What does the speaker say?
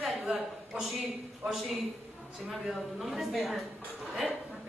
Ayudar. O si, se me ha olvidado tu nombre. ¿Eh?